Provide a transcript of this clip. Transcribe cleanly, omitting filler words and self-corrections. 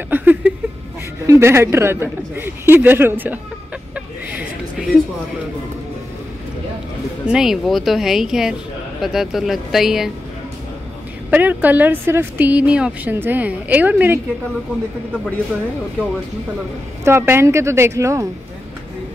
बैठ रहा था, इधर हो जा। इसके बेस को हाथ लगा के देखो। नहीं वो तो है ही, खैर पता तो लगता ही है। पर यार कलर सिर्फ 3 ही ऑप्शंस हैं। एक बार मेरे ठीक है, कलर कौन देखता है, कितना बढ़िया तो है। और क्या होगा इसमें कलर का? तो आप पहन के तो देख लो।